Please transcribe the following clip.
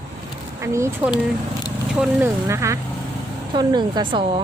อันนี้ชนหนึ่งนะคะ ชนหนึ่งกับสอง